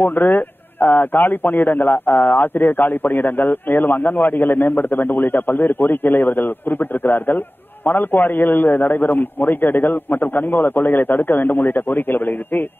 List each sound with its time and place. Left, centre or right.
0.0 s a man's voice: left